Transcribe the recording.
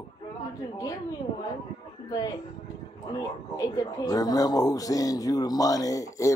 You can give me one, but it depends. Remember who sends you the money.